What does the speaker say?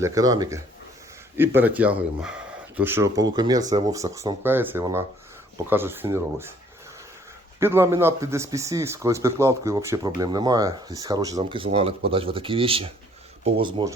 Для кераміки. І перетягуємо. Тому що полукомерція в офісах основном клеїться, і вона покаже всю неровність. Під ламінат, під SPC, з якоюсь підкладкою взагалі проблем немає. Є хороші замки, що не попадати в такі вещи по возможности.